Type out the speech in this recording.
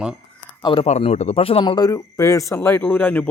അവരെ പറഞ്ഞു വിട്ടത്. പക്ഷേ നമ്മളുടെ ഒരു പേഴ്സണലായിട്ടുള്ള ഒരു അനുഭവം.